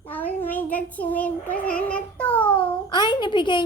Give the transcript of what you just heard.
Tapos may dachimig pa na to. Ay, nabigay.